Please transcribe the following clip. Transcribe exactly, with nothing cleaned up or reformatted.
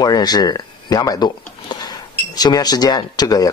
默认是两百度。休眠时间这个也。